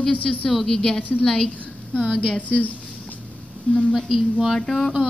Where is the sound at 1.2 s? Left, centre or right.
Centre.